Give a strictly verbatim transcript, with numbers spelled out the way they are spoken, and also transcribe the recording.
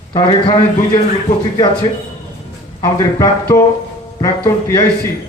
তার এখানে দুজনের উপস্থিতি আছে, আমাদের প্রাক্ত প্রাক্তন টিআইসি।